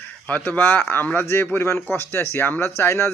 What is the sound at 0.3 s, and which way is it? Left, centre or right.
Speech, left.